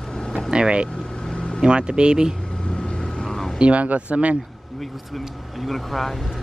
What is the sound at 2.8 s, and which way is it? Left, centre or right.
Vehicle, left.